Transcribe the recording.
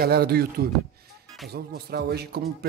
Galera do YouTube, nós vamos mostrar hoje como